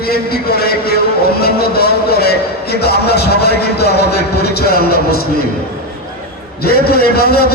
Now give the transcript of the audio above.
BNP করে, কেউ অন্যান্য দল করে, কিন্তু আমরা সবাই কিন্তু আমাদের পরিচয় আমরা মুসলিম। যেহেতু হেফাজত।